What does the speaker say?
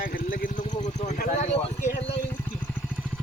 लगेच नको बघू तोंड. ह्याला लागले उचकी, ह्याला लागली उचकी.